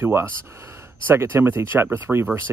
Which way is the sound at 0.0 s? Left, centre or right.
Right.